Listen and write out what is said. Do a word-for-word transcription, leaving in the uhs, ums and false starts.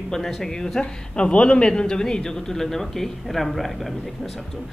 बनाइसकेको छ। भोल्युम हेर्नुहुन्छ भने हिजोको तुलनामा केही राम्रो आएको हामी देख्न सक्छौँ।